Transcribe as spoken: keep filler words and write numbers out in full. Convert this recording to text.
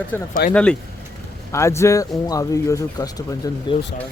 છે ને, ફાઇનલી આજે હું આવી ગયો છું કષ્ટભંજન દેવ.